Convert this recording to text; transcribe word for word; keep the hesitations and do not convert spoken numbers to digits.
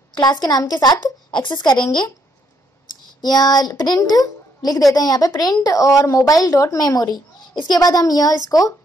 Class के नाम के साथ एक्सेस करेंगे। या प्रिंट लिख देते हैं यहाँ पे, प्रिंट और mobile dot memory. इसके बाद हम यह इसको।